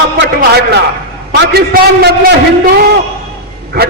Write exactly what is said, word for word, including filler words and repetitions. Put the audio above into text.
पट वाढला. पाकिस्तान मधला हिंदू.